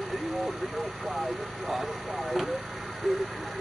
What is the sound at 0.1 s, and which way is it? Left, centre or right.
Speech, centre.